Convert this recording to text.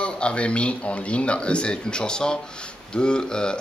Avait mis en ligne. C'est une chanson de